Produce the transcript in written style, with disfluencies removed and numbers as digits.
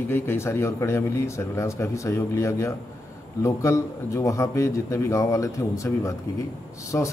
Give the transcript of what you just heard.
गई, कई सारी और कड़ियाँ मिली, सर्विलांस का भी सहयोग लिया गया, लोकल जो वहाँ पे जितने भी गांव वाले थे उनसे भी बात की गई। 100 से।